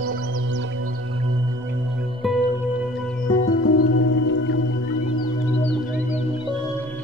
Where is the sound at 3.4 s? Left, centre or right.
Left.